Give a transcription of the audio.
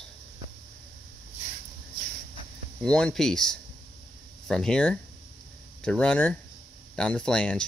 One piece from here to runner down to flange.